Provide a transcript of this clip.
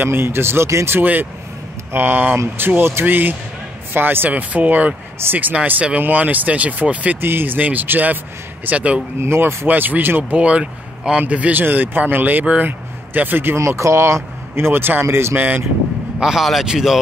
I mean, just look into it. 203-574-6971, extension 450. His name is Jeff. It's at the Northwest Regional Board, Division of the Department of Labor. Definitely give him a call. You know what time it is, man. I'll holler at you, though.